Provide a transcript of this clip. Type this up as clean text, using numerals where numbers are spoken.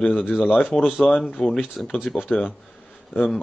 dieser Live-Modus sein, wo nichts im Prinzip auf der